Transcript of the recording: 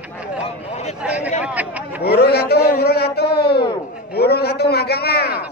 Burung satu, burung satu. Burung satu magang, Mas.